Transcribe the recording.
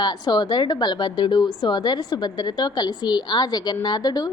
సోదరుడు బలభద్రుడు, సోదరి సుభద్రతో కలిసి ఆ జగన్నాథుడు.